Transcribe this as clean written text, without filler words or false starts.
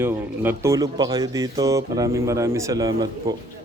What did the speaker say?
Natulog pa kayo dito. Maraming maraming salamat po.